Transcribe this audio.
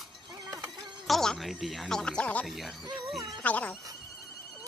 हमारी डिजाइन बनकर तैयार हो चुकी है।